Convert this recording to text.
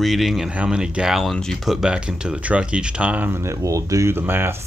Reading and how many gallons you put back into the truck each time, and it will do the math.